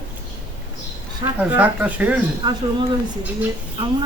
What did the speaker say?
শাকটা সেই হয়েছে, আসলে মজা হয়েছে। যে আমরা।